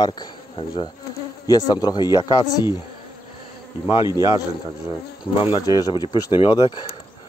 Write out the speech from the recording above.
Także jest tam trochę i akacji, i malin, jarzyn, także mam nadzieję, że będzie pyszny miodek.